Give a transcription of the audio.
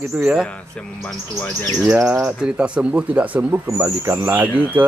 Gitu ya. Ya, saya membantu aja ya. Ya, cerita sembuh tidak sembuh kembalikan lagi ke